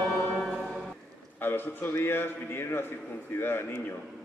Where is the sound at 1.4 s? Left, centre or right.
Left.